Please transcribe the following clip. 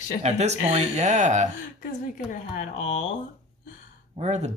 At this point, yeah. Because we could have had all. Where are the